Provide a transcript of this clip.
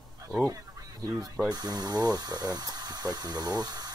Oh, he's breaking the laws. He's breaking the laws.